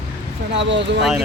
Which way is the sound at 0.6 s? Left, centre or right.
Right.